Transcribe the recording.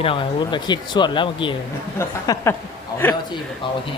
พี่น้องเอ้ยวุ้นก็คิดสวดแล้วเมื่อกี้ เอาแล้วที่กระเป๋าแห